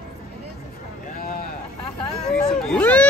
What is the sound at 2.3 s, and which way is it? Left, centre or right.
Speech, centre.